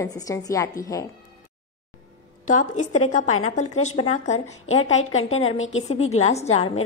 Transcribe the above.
Consistency आती है। तो आप इस तरह का पाइनएप्पल क्रश बनाकर air tight container में किसी भी ग्लास जार में।